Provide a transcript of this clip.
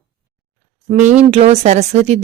మీ ఇంట్లో సరస్వతి.